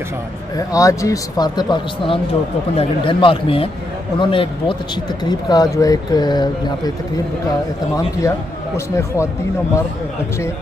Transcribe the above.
आज ही सफारत पाकिस्तान जो Copenhagen Denmark में है, उन्होंने एक बहुत अच्छी तकरीब का जो एक यहाँ पे तकरीब का अहतमाम किया। उसमें ख़वातीन और मर्द और बच्चे।